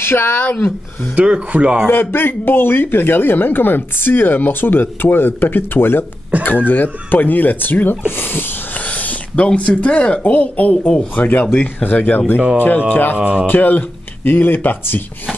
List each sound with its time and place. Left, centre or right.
0.0 s speech: left
1.1 s a man's voice: right
1.9 s a man's voice: left
6.4 s a man's voice: left
8.8 s speech: left
11.1 s speech: left